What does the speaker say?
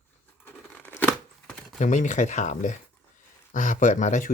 ยังไม่มีใครถามเลย เปิดมาได้ชู